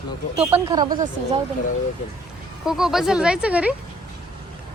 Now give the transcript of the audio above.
तो पण खराबच असेल, जाऊ दे. कोको, बस झालं, जायचं घरी.